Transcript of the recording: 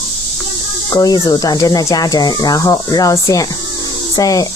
钩一组短针的加针，然后绕线，在。